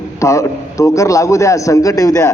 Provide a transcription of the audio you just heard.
ठोकर लागू द्या, संकट येऊ द्या.